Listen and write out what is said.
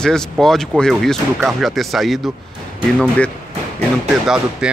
Vezes pode correr o risco do carro já ter saído e não ter dado tempo.